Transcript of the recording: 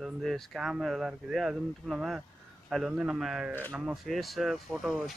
வந்து ஸ்கேமு அதெல்லாம் இருக்குது. அது மட்டும் இல்லாமல் அதில் வந்து நம்ம ஃபேஸை ஃபோட்டோவை வச்சு.